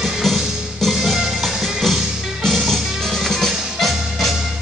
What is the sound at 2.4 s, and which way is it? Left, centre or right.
Music, centre.